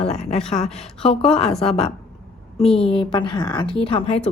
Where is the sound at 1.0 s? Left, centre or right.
Left.